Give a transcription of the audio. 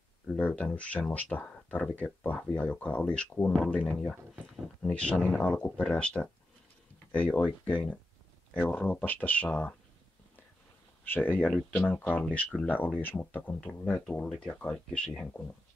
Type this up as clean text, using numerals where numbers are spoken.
Löytänyt semmoista tarvikepahvia, joka olisi kunnollinen, ja Nissanin alkuperäistä ei oikein Euroopasta saa. Se ei älyttömän kallis kyllä olisi, mutta kun tulee tullit ja kaikki siihen, kun.